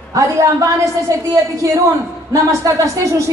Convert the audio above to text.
Αντιλαμβάνεστε σε τι επιχειρούν να μας καταστήσουν.